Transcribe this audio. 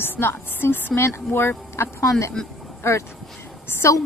Not since men were upon the earth. So.